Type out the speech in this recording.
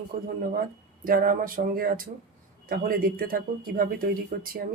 অসংখ্য ধন্যবাদ যারা আমার সঙ্গে আছো। তাহলে দেখতে থাকো কিভাবে তৈরি করছি আমি।